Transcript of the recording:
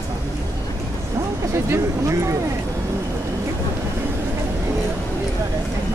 でもこの前。